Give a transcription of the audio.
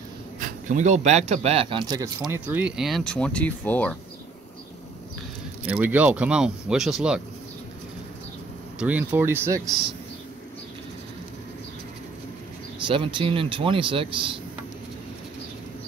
Can we go back to back on tickets 23 and 24? Here we go. Come on. Wish us luck. 3 and 46. 17 and 26.